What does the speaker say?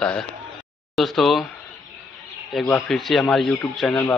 है। दोस्तों एक बार फिर से हमारे YouTube channel में।